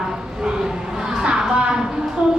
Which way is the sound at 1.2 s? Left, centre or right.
Centre.